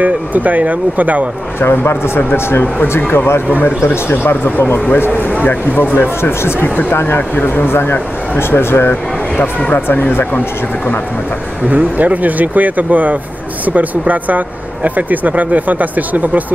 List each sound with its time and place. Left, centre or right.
0.0 s speech: right
1.6 s speech: left
3.6 s speech: left
9.4 s speech: left
9.8 s speech: left
11.7 s speech: right